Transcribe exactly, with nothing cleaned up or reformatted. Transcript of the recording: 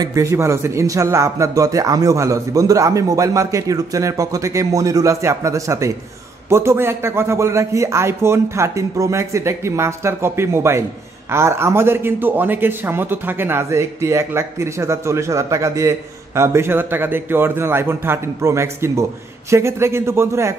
বেশি ভালো আছেন। ইনশাল্লাহ আপনার দোয়াতে আমিও ভালো আছি। বন্ধুরা, আমি মোবাইল মার্কেট ইউটিউব চ্যানেলের পক্ষ থেকে মনিরুল আছি আপনাদের সাথে। প্রথমে একটা কথা বলে রাখি, iPhone thirteen pro max এটা একটি master copy mobile. আর আমাদের কিন্তু অনেকের সামর্থ্য থাকে না যে একটি এক লাখ তিরিশ হাজার চল্লিশ হাজার টাকা দিয়ে বিশ হাজার টাকা দিয়ে একটি original iPhone thirteen pro max কিনবো। সেক্ষেত্রে কিন্তু বন্ধুরা।